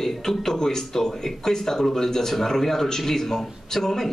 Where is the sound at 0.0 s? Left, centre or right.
Centre.